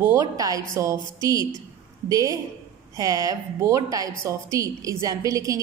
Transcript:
Both types of teeth. They have both types of teeth. Example लिखेंगे।